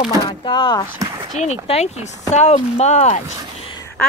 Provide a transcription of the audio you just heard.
Oh my gosh. Jenny, thank you so much.